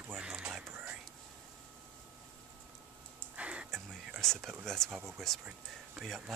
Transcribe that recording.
We're in the library. And we are supposed, that's why we're whispering. But yeah,